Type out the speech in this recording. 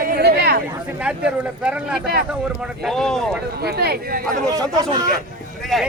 நாத்தெருவுல Borrell நாட்டை பார்த்தா ஒரு மடம். அதுல ஒரு சந்தோஷம் உனக்கு.